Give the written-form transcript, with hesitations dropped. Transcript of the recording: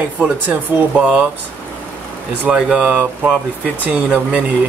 Full of 10-4 bulbs. It's like probably 15 of them in here.